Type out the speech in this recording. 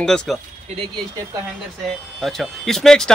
Hangers का। ये देखिए इस टाइप का हैंगर्स है। अच्छा, इसमें एक।